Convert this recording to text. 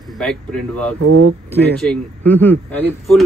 Back print work, matching, यानी full.